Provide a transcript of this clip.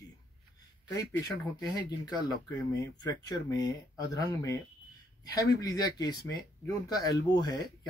कई पेशेंट होते हैं जिनका लकवे में, फ्रैक्चर में, अधरंग में, हेमिप्लीजिया केस में जो उनका एल्बो है।